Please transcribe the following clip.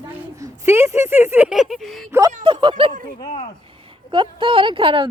C C C C, কত কত বড় খারাপ।